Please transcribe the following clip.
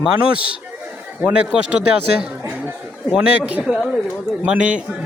মানুষ অনেক কষ্টতে আছে, অনেক মানে।